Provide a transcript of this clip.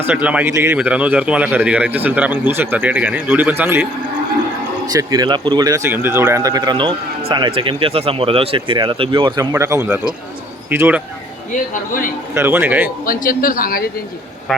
65ला मागितली गेली मित्रांनो. जर तुम्हाला खरेदी करायची असेल तर आपण घेऊ शकता त्या ठिकाणी. जोडी पण चांगली, शेतकऱ्याला पुरवडेल अशी किमती जोड्या. नंतर मित्रांनो, सांगायच्या किमती असा समोर जाऊ शेतकरी आला तर व्यवहार 100% होऊन जातो. ही जोड? हे खरगोन आहे. खरगोन आहे काय? 75 सांगायचे त्यांची.